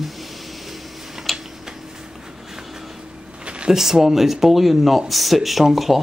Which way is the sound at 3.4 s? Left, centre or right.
Right.